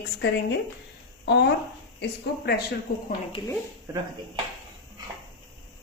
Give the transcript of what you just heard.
Mix करेंगे और इसको प्रेशर कुक होने के लिए रख देंगे।